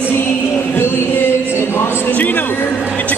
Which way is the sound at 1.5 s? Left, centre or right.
Left.